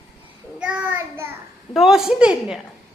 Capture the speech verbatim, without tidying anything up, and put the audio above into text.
ദോശയും തരില്ല.